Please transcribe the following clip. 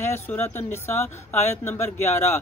है सूरत निसा आयत नंबर 11।